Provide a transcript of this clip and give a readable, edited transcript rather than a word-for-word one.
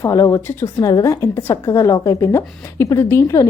Follow అవ్వచ్చు. చూస్తున్నారు కదా ఎంత చక్కగా లాక్ అయిపోయిందో. ఇప్పుడు దీంట్లో